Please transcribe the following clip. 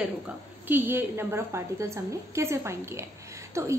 होगा कि ये number of particles हमने कैसे फाइंड किया है। तो।